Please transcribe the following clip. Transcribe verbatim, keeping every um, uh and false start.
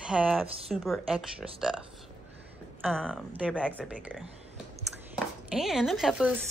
Have super extra stuff. Um, their bags are bigger. And them heifers.